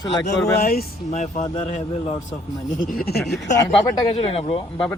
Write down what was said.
Like করবেন। Otherwise, my father have a lots of money. আমি বাপের টাকা চলি না ব্রো, আমি বাপের।